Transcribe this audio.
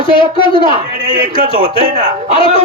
असं एकच ना. येड्या, एकच होतंय ना. अरे तो.